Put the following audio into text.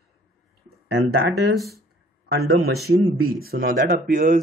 and that is under machine B. So now that appears.